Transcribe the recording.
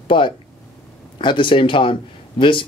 But at the same time, this